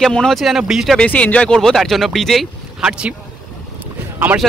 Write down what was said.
মনে হচ্ছে যেন ব্রিজটা বেশি এনজয় করবো, তার জন্য ব্রিজেই হাঁটছি। আমার সাথে।